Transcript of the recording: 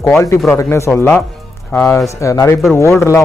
Quality ப்ராடக்ட்னே சொல்லலாம். நிறைய பேர் ஓல்டர்லாம்.